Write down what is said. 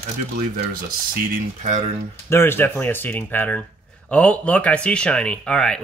I do believe there is a seeding pattern. There is definitely a seeding pattern. Oh, look, I see shiny. All right.